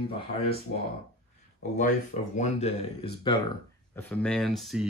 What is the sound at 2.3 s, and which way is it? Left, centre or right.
Speech, left.